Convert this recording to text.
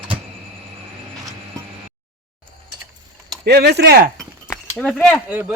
ಏ ಮೇಸ್ತ್ರಿ, ಏ ಮೇಸ್ತ್ರಿ.